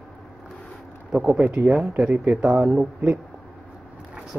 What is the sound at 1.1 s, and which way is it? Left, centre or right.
Speech, centre.